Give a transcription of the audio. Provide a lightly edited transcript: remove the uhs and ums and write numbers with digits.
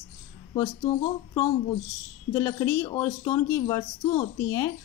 वस्तुओं को, from woods, जो लकड़ी और स्टोन की वस्तु होती हैं।